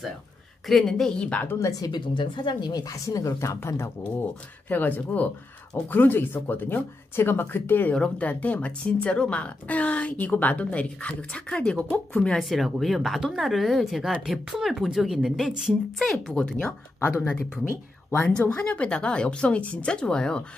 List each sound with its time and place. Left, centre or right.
0.7 s speech: centre
1.6 s speech: left
2.0 s speech: left
4.6 s speech: left
7.9 s a woman's voice: centre
16.0 s speech: centre
17.0 s speech: left